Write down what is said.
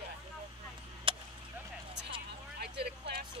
I did a class.